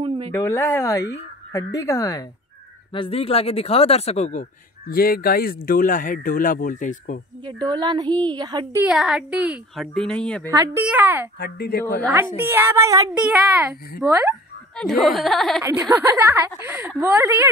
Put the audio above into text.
डोला है भाई, हड्डी कहाँ है? नजदीक लाके दिखाओ दर्शकों को। ये गाइस डोला है, डोला बोलते हैं इसको। ये डोला नहीं, ये हड्डी है, हड्डी। हड्डी नहीं है भाई, हड्डी है। हड्डी देखो, हड्डी है भाई, हड्डी है। बोल। डोला है। डोला है, बोल रही है।